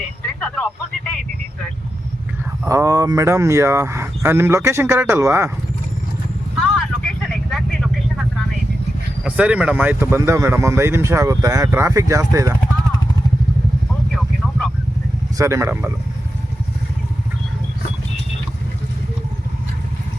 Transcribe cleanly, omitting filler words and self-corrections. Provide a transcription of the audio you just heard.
Entrance, ಅದ್ರ ಆಪೋಸಿಟೇ ಇದ್ದೀನಿ sir. Madam, ನಿಮ್ಮ ಲೊಕೇಶನ್ ಕರೆಕ್ಟ್ ಅಲ್ವಾ? ಹಾ, location, exactly location ಹತ್ರನೇ ಇದ್ದೀನಿ. ಸರಿ ಮೇಡಮ್, ಆಯಿತು, ಬಂದೆ ಮೇಡಮ್. ಒಂದು 5 ನಿಮಿಷ ಆಗುತ್ತೆ, ಟ್ರಾಫಿಕ್ ಜಾಸ್ತಿ ಇದೆ. ಹಾ, okay, no problem sir. ಸರಿ ಮೇಡಮ್, ಬಂದೆ.